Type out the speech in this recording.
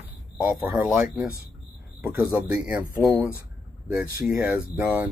off of her likeness because of the influence that she has done.